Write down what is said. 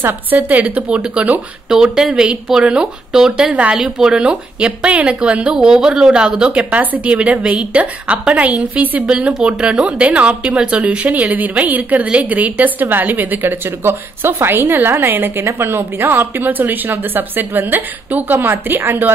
Subset எடுத்து போட்டுக்கணும், total wait போடணும், டோட்டல் வேல்யூ போடணும். எப்ப எனக்கு வந்து ஓவர்லோட் ஆகுதோ கெப்பாசிட்டியை விட வெயிட், அப்ப நான் இன்ஃபீசிபிள்னு போட்டுறணும். தென் ஆப்டிமல் சொல்யூஷன் எழுதிடுவேன். இருக்கிறதுலே கிரேட்டஸ்ட் வேல்யூ எது கிடைச்சிருக்கும். ஸோ ஃபைனலா நான் எனக்கு என்ன பண்ணும் அப்படின்னா optimal solution of the subset வந்து 2, 3 அண்ட்.